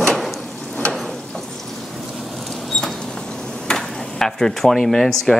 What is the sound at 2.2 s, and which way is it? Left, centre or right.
Mouse, centre.